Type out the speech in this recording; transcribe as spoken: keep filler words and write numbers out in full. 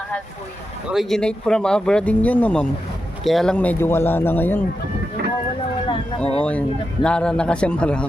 Mahal po yan. Originate from Abra din yun, no, ma'am? Kaya lang medyo wala na ngayon. Wala-wala na. Oo, yun. Nara na kasi marami.